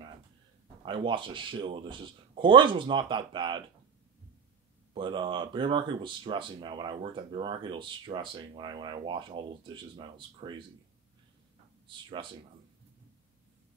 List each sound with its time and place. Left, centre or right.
0.8 s speech: centre
4.9 s speech: centre
11.9 s speech: centre